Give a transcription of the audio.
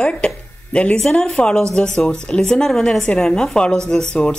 But the listener follows the source. Listener வந்து என்ன செய்கிறாருன்னா follows the source.